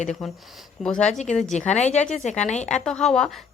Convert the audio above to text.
দেখুন বসে আছি, কিন্তু যেখানেই যাচ্ছি সেখানেই এত হাওয়া।